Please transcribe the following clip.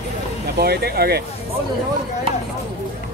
The boy, okay.